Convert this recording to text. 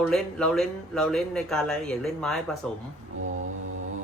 เล่นในการรายละเอียดเล่นไม้ผสม โอ้